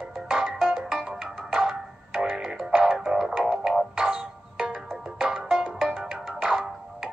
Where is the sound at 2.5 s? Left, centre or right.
Centre.